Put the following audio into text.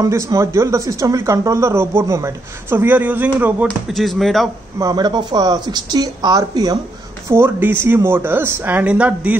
From this module, the system will control the robot movement. So we are using robot which is made up of 60 RPM 4 DC motors, and in that these